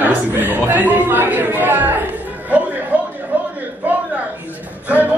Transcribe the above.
This is gonna go off. Hold it, hold it, hold it. Roll.